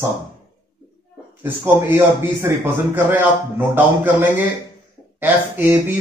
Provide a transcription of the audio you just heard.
सम। इसको हम ए और बी से रिप्रेजेंट कर रहे हैं, आप नोट डाउन कर लेंगे। FAB।